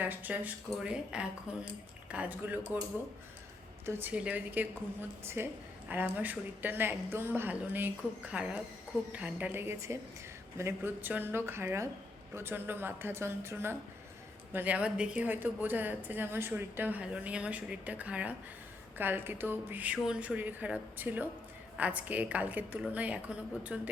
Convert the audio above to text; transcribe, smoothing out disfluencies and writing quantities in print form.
Brush trash করে এখন কাজগুলো করব। তো ছেলে ওইদিকে ঘুমোচ্ছে, আর আমার শরীরটা না একদম ভালো নেই, খুব খারাপ, খুব ঠান্ডা লেগেছে, মানে প্রচণ্ড খারাপ, প্রচণ্ড মাথা যন্ত্রণা। মানে আমার দেখে হয়তো বোঝা যাচ্ছে যে আমার শরীরটা ভালো নেই, আমার শরীরটা খারাপ। কালকে তো ভীষণ শরীর খারাপ ছিল, আজকে কালকের তুলনায় এখনও পর্যন্ত।